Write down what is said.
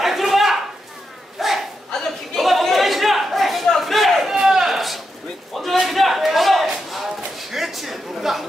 들어가! 너가 먼저 해, 그냥! 그래! 먼저 해, 그냥! 걸어! 그렇지.